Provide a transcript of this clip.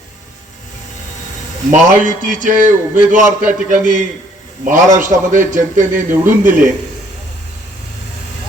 महायुतीचे उमेदवार त्या ठिकाणी महाराष्ट्रामध्ये जनतेने निवडून दिले.